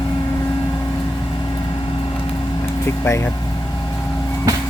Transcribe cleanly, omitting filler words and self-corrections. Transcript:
พลิกไปครับ